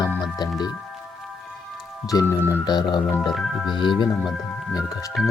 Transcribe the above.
నమ్మద్దండి. Genuine అంటారు, అవి అంటారు, ఇవేవి నమ్మద్దండి. మీరు కష్టంగా.